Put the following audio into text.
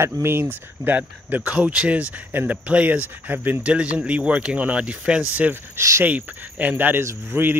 That means that the coaches and the players have been diligently working on our defensive shape, and that is really,